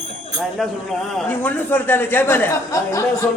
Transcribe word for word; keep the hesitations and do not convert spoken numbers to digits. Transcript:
நான் என்ன சொல்றேன்? நீ ஒண்ணும் சொல்ல தேவையில்ல ஜெயபால. நான் என்ன சொல்றேன்?